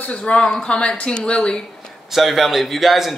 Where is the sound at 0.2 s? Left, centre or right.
Centre.